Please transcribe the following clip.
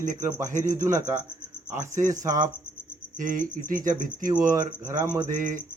लेकरं बाहेर येऊ देऊ नका. असे साप हे इटीच्या भिंतीवर, घरामध्ये.